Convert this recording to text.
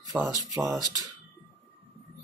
Fast, fast.